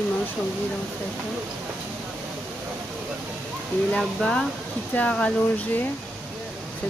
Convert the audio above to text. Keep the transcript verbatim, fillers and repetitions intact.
Dimanche en ville en fait. Et là-bas, guitare allongée. C'est